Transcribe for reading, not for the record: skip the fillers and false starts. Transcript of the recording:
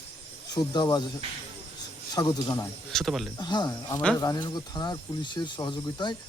শ্রদ্ধা বা স্বাগত জানাই। হতে পারলেন? হ্যাঁ, আমরা রানীনগর থানার পুলিশের সহযোগিতায়।